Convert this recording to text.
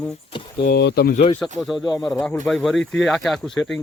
તો તમે જોઈ શકો છો, જો અમારા રાહુલભાઈ ફરીથી આખે આખું સેટિંગ.